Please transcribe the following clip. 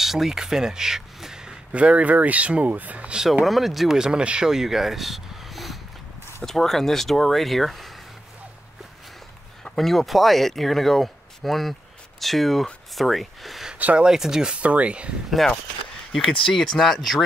Sleek finish. Very, very smooth. So what I'm going to do is I'm going to show you guys. Let's work on this door right here. When you apply it, you're going to go 1, 2, 3. So I like to do 3. Now, you can see it's not dripping.